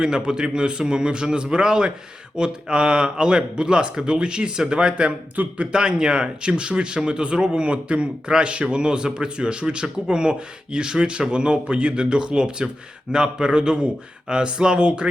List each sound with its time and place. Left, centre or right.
0.0 s speech: centre
5.4 s speech: right
5.7 s speech: centre